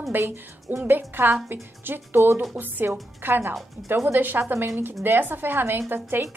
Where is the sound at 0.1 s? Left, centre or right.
Right.